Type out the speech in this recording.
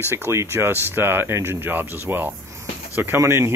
Basically just engine jobs as well. So coming in